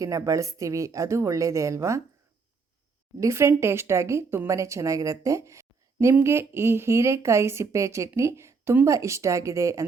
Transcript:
ಬಳಸ್ತೀವಿ, ಅದು ಒಳ್ಳೆಯದೇ ಅಲ್ವಾ? ಡಿಫ್ರೆಂಟ್ ಟೇಸ್ಟಾಗಿ ತುಂಬಾ ಚೆನ್ನಾಗಿರುತ್ತೆ. ನಿಮಗೆ ಈ ಹೀರೆಕಾಯಿ ಸಿಪ್ಪೆ ಚಟ್ನಿ ತುಂಬ ಇಷ್ಟ ಆಗಿದೆ.